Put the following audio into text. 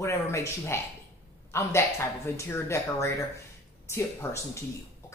Whatever makes you happy. I'm that type of interior decorator tip person to you.